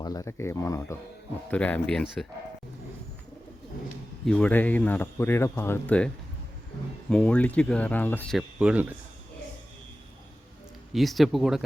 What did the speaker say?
വളരെ കേമാണ് കേട്ടോ, മൊത്തം ആംബിയൻസ്. ഇവിടെ ഈ നടപ്പുരയുടെ ഭാഗത്ത് മുകളിലേക്ക് കയറാനുള്ള സ്റ്റെപ്പുകളുണ്ട്. ഈ സ്റ്റെപ്പ് കൂടെ.